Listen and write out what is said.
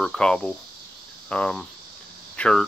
Cobble, chert.